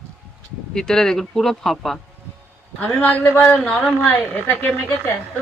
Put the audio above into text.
ভিতরে দেখুন পুরো ফাঁপা। আমি মাখলে বড় নরম হয়, এটা কে মেখেছে?